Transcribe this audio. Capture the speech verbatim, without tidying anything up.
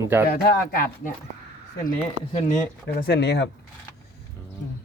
จะ แต่ถ้าอากาศเนี่ย เส้นนี้เส้นนี้แล้วก็เส้นนี้ครับ